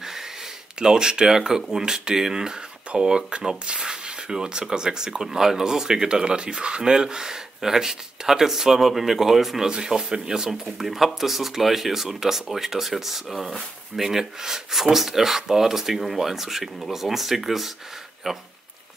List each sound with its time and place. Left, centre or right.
0.0 s a sound: centre
0.7 s speech: centre
9.7 s speech: centre
10.5 s speech: centre